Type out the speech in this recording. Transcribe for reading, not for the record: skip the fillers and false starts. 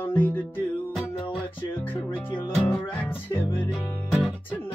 Need to do no extracurricular activity tonight.